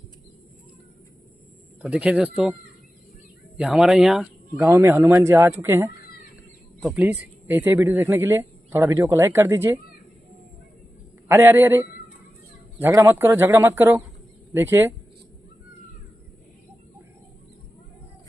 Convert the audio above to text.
तो देखिए दोस्तों, ये हमारे यहाँ गांव में हनुमान जी आ चुके हैं। तो प्लीज़ ऐसे ही वीडियो देखने के लिए थोड़ा वीडियो को लाइक कर दीजिए। अरे अरे अरे, झगड़ा मत करो, झगड़ा मत करो। देखिए।